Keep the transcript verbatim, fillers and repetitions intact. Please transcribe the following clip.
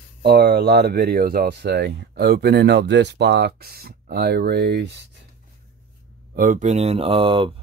Or a lot of videos, I'll say. Opening of this box, I erased. Opening of